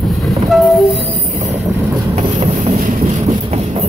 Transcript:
(no speech)